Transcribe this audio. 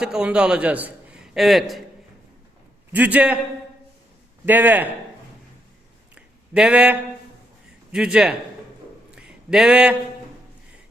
Onu da alacağız. Evet. Cüce, deve. Deve, cüce. Deve.